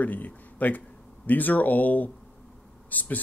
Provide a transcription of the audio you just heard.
Like, these are all specific.